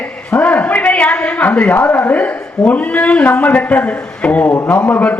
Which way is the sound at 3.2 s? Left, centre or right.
Left.